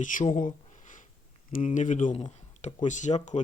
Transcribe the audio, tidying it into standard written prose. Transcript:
Чого, невідомо. Так ось, як.